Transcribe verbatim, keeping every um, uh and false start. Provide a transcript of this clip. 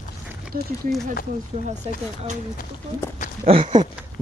I thought you threw your headphones for a hot second. I was like,